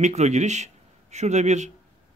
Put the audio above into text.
Mikro giriş. Şurada bir